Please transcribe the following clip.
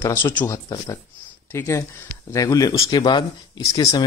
1774 तक। ठीक है, रेगुलर। उसके बाद इसके समय।